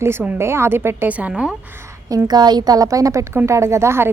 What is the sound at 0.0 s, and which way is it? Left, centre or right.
A woman's voice, right.